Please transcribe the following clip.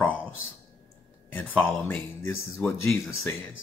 Cross and follow me. This is what Jesus says.